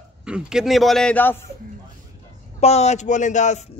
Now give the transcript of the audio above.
कितनी बॉलें? 10, 5 बॉलें 10।